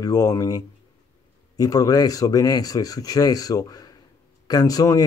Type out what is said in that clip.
Gli uomini, di progresso, benessere, successo, canzoni.